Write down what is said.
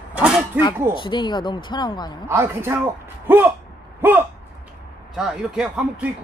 화목 투입구. 주댕이가 너무 튀어나온 거 아니야? 아, 괜찮아. 후! 후! 자, 이렇게 화목 투입구.